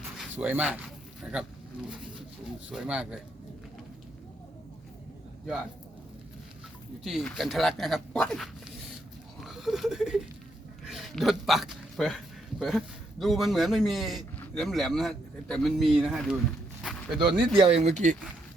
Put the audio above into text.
สวยมากนะครับดู สูงสวยมากเลย ยอด อยู่ที่กันทรลักษ์นะครับว้าย โดนปักเผลอเผลอดูมันเหมือนไม่มีแหลมๆนะฮะแต่มันมีนะฮะดูนะไปโดนนิดเดียวเองเมื่อกี้